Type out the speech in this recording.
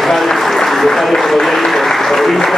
Secretario Cogliani.